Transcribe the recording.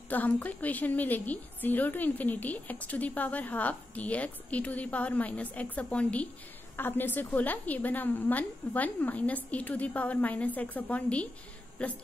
तो हमको equation मिलेगी 0 to infinity x to the power half dx e to the power minus x upon d। आपने उसे खोला, ये बना 1 minus e to the power minus x upon d plus।